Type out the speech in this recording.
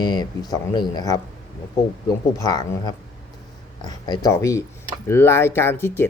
ปี21นะครับหลวงปู่ผางนะครับ ไปต่อพี่รายการที่